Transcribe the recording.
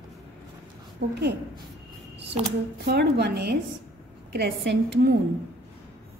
Okay, so the third one is crescent moon.